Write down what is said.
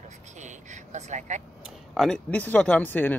Of K, because like I And this is what I'm saying.